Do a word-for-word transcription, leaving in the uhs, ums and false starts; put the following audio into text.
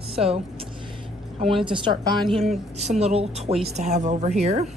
So I wanted to start buying him some little toys to have over here.